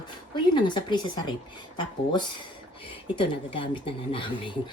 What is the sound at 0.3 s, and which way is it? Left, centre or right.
Speech, centre.